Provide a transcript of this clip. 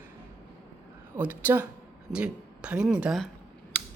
어둡죠? 이제 밤입니다.